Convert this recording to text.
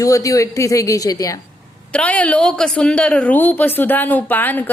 યુવતીઓ એકઠી થઈ ગઈ છે ત્યાં. ત્રય લોક સુંદર રૂપ સુધાનું પાન.